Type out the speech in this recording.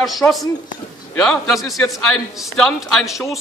Erschossen. Ja, das ist jetzt ein Stunt, ein Show.